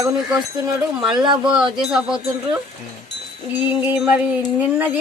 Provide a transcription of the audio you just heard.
వస్తున్నాడు, మళ్ళా తీసపోతుండ్రు. ఇంక మరి నిన్న.